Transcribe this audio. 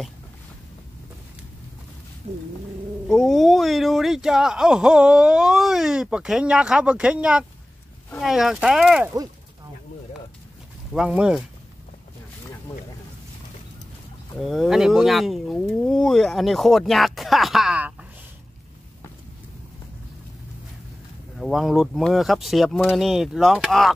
โอ้ย ดูดิจ้า โอ้โหย ปลาเข็งยักษ์ครับ ปลาเข็งยักษ์ ใหญ่คักแท้ อุ้ย ยักมือเด้อ วางมือ ยักมือเด้อ เออ อันนี้บ่ยักษ์ อุ้ย อันนี้โคตรยักษ์ ระวังหลุดมือครับ เสียบมือนี่ร้องออก